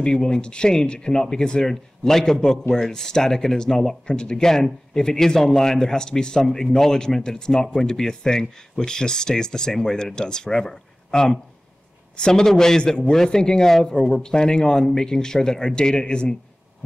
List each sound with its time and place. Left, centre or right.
0.0 s a man's voice: centre